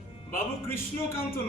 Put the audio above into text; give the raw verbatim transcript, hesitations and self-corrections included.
Babu Krishnakanta.